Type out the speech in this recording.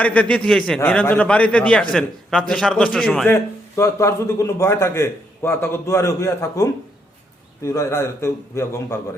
বাড়িতে দিয়ে দিয়েছেন, নিরঞ্জনের বাড়িতে দিয়ে আসছেন রাত্রি 10:30টার সময়। তোর যদি কোনো ভয় থাকে তখন দুয়ারে হইয়া থাকুম, তুই রাতে হইয়া ঘুম পার করে।